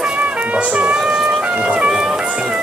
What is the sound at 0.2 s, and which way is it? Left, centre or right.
Music, right.